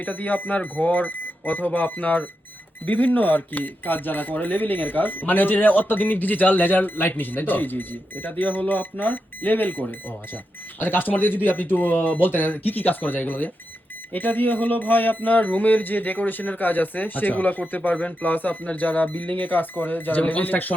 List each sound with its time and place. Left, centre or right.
0.0 s speech: left